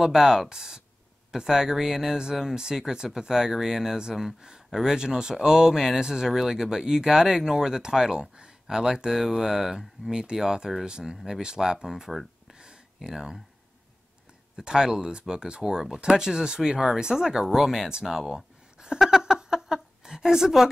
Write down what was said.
About Pythagoreanism, Secrets of Pythagoreanism, original. Oh man, this is a really good book. You got to ignore the title. I like to meet the authors and maybe slap them for, you know, the title of this book is horrible. Touches of Sweet Harmony. Sounds like a romance novel. This book